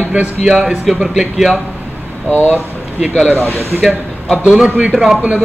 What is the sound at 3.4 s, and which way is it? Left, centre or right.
Speech, right.